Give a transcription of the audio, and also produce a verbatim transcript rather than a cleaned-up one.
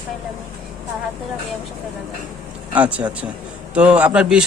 পাইলে আমি তার হাত ধরে বিয়ে বসে চলে যাবো। আচ্ছা আচ্ছা, তো আপনার বিয়ে।